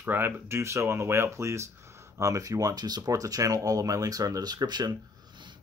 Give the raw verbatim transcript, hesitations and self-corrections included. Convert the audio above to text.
Subscribe. Do so on the way out, please. Um, if you want to support the channel, all of my links are in the description.